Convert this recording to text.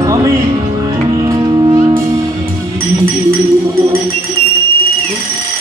Amit.